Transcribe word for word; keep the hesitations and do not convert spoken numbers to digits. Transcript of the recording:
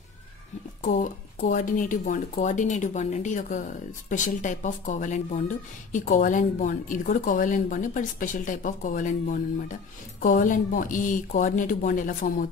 Co coordinative bond. Coordinative bond అంటే ఇది ఒక special type of covalent bond. ఈ కోవలెంట్ బాండ్, ఇది కూడా covalent bond, but special type of covalent bond అనమాట. కోవలెంట్ బాండ్, ఈ కోఆర్డినేటివ్ బాండ్ ఎలా ఫామ్ అవుతుంది?